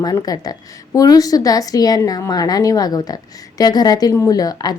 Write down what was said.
करतात. पुरुषसुद्धा स्त्रियांना मानाने वागवतात. त्या घरातील मुलं.